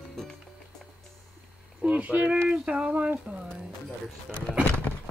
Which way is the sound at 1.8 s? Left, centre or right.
Right.